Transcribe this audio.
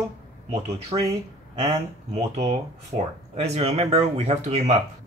motor 3, and motor 4. As you remember, we have to remap.